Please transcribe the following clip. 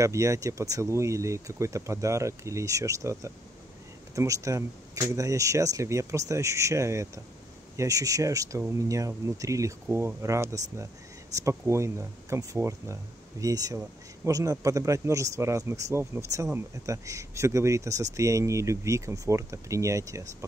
Объятие, поцелуй или какой-то подарок или еще что-то. Потому что, когда я счастлив, я просто ощущаю это. Я ощущаю, что у меня внутри легко, радостно, спокойно, комфортно, весело. Можно подобрать множество разных слов, но в целом это все говорит о состоянии любви, комфорта, принятия, спокойствия.